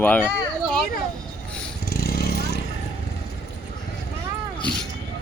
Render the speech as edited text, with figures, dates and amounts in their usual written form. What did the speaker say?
బాగా.